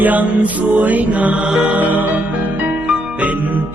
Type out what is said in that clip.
ยังสวยงาม เป็น